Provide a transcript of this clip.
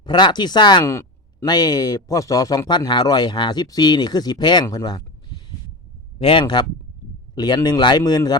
พระที่สร้างในพ.ศ. 2554 นี่คือสิแพงเพิ่นว่า แพงครับ เหรียญหนึ่งหลายหมื่นครับ